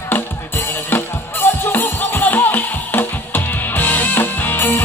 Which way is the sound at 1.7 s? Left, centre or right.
Left.